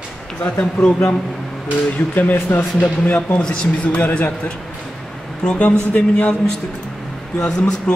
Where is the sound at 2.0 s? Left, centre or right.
Left.